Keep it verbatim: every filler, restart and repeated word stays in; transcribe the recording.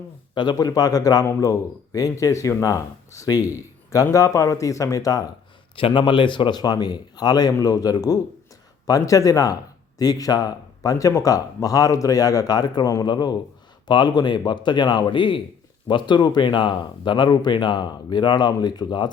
పెదపులిపాక గ్రామంలో వేంచేసి ఉన్న శ్రీ గంగా పార్వతీ సమేత చెన్నమల్లేశ్వర స్వామి ఆలయంలో జరుగు పంచదిన దీక్ష పంచముఖ మహారుద్రయాగ కార్యక్రమములలో పాల్గొనే భక్తజనావళి వస్తురూపేణ ధనరూపేణ విరాళములిచ్చు దాత.